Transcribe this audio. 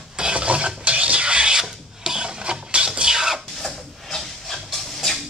(no speech)